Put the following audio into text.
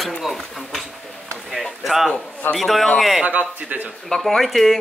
거 담고 싶대. 자, 리더 형의 사각지대죠. 막방 화이팅!